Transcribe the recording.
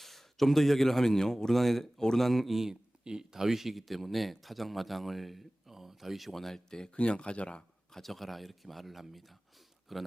좀 더 이야기를 하면요, 오르난이 다윗이기 때문에 타작마당을 다윗이 원할 때 그냥 가져가라 이렇게 말을 합니다. 그러나